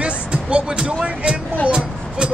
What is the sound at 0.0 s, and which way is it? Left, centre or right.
Music, right.